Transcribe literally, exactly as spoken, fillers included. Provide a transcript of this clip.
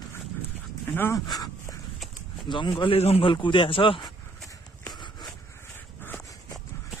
होइन, जङ्गलै जङ्गल कुद्या छ।